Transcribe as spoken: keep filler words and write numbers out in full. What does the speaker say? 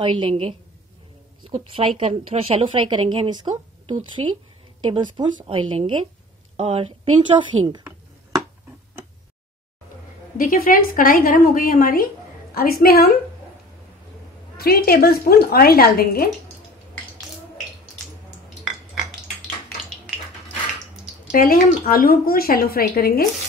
Oil लेंगे, इसको fry कर थोड़ा शैलो फ्राई करेंगे हम इसको। Two three tablespoon oil लेंगे और पिंच ऑफ हींग। देखिए फ्रेंड्स, कढ़ाई गर्म हो गई हमारी। अब इसमें हम three tablespoon oil डाल देंगे। पहले हम आलूओं को शैलो फ्राई करेंगे।